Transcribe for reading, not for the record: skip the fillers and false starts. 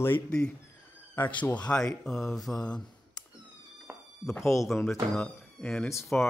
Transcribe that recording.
The actual height of the pole that I'm lifting up, and it's far.